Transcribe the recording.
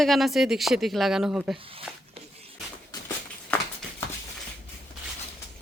গান আছে এদিক সেদিক লাগানো হবে।